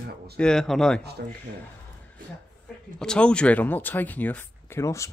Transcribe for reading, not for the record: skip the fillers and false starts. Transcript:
Yeah, I know. Just don't care. I told you, Ed, I'm not taking you a fucking hospital.